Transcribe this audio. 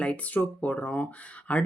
Light stroke போடுறோம்.